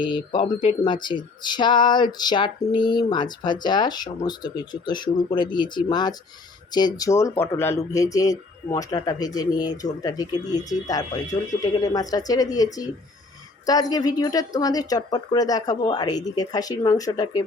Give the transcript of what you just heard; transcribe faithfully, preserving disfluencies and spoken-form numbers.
Pomfret মাছের ঝাল, চাটনি, মাছ ভাজা, সমস্ত কিছু। তো শুরু করে দিয়েছি মাছের ঝোল, পটল আলু ভেজে মশলাটা ভেজে নিয়ে ঝোলটা ঢেকে দিয়েছি। তারপরে ঝোল ফুটে গেলে মাছটা ছেড়ে দিয়েছি। তো আজকে ভিডিওটা তোমাদের চটপট করে দেখাবো। আর এইদিকে খাসির মাংসটাকে।